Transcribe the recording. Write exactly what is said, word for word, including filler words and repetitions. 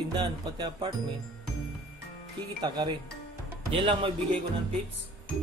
Tindahan, pati apartment, kikita ka rin. Yan lang maibigay ko ng tips.